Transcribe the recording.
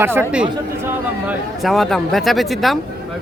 62 চাওয়া দাম, বেচাবেচির দাম?